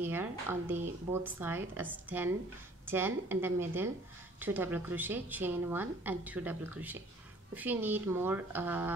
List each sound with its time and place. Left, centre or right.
0.0 s a woman's voice: centre